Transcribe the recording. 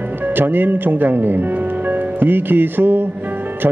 전임 총장님, 이기수.